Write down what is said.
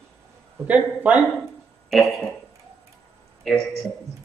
Okay, fine. Yes, sir. Yes, sir.